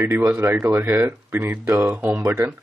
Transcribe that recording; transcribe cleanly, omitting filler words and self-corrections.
LED was right over here beneath the home button.